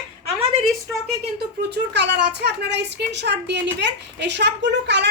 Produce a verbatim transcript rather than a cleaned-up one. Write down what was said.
আমাদের স্টকে কিন্তু প্রচুর কালার আছে, আপনারা স্ক্রিনশট দিয়ে নেবেন। এই সবগুলো কালার।